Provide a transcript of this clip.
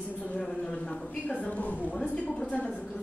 800 гривень 01 копійка заборгованості по процентах за.